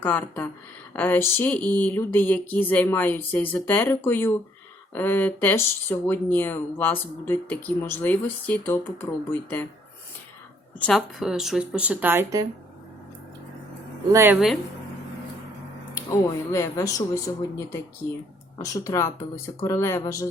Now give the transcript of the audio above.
Карта. Ще і люди, які займаються езотерикою, теж сьогодні у вас будуть такі можливості, то попробуйте. Хоча б щось почитайте. Леви. Ой, леви, а що ви сьогодні такі? А що трапилося? Королева.